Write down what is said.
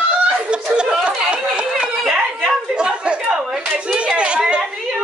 That definitely wasn't going because she came right after you.